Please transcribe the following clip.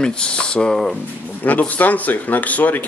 С На двух станциях, на аксессуарике.